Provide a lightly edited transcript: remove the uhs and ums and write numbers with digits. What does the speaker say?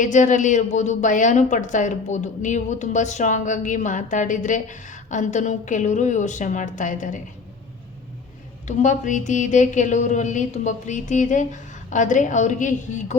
ಬೇಜಾರಲ್ಲಿ ಇರ್ಬೋದು, ಭಯನೂ ಪಡ್ತಾ ಇರ್ಬೋದು. ನೀವು ತುಂಬ ಸ್ಟ್ರಾಂಗಾಗಿ ಮಾತಾಡಿದರೆ ಅಂತಲೂ ಕೆಲವರು ಯೋಚನೆ ಮಾಡ್ತಾ ಇದ್ದಾರೆ. ತುಂಬ ಪ್ರೀತಿ ಇದೆ ಕೆಲವರಲ್ಲಿ, ತುಂಬ ಪ್ರೀತಿ ಇದೆ, ಆದರೆ ಅವ್ರಿಗೆ ಈಗೋ.